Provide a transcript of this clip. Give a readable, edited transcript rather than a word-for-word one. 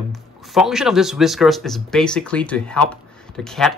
Function of this whiskers is basically to help the cat